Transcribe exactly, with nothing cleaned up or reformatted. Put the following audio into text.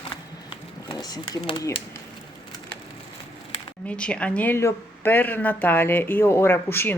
Дорогесенькі мої. Amici, agnello per Natale. Io ora cucino.